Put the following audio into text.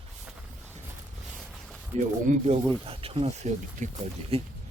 이 옹벽을 다 쳐놨어요, 밑에까지.